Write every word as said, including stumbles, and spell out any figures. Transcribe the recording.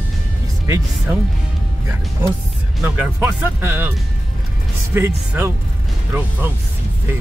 Expedição Garbosa. Não, Garbosa não. Expedição Trovão Cinzento.